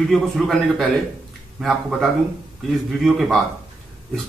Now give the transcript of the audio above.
video को शुरू करने के पहले मैं आपको बता दूं कि इस वीडियो के बाद इस